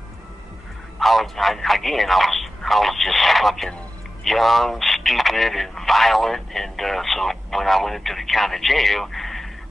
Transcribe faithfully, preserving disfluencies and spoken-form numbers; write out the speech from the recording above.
I was, I, again, I was, I was just fucking young, stupid, and violent. And uh, so when I went into the county jail,